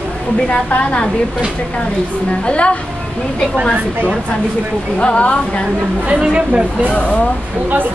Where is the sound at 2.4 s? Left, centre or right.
Left.